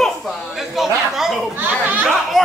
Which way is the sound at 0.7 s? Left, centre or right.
Centre.